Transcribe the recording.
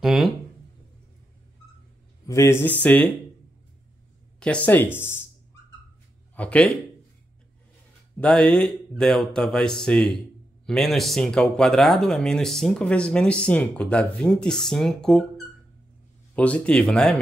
1 vezes C, que é 6. Ok? Daí, delta vai ser menos 5 ao quadrado, é menos 5 vezes menos 5, dá 25 positivo, né?